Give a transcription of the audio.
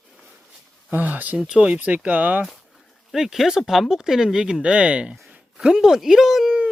아, 신초 잎색깔 계속 반복되는 얘기인데 근본 이런.